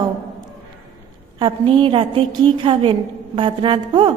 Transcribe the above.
আপনি রাতে কি খাবেন? ভাত রাঁধবো?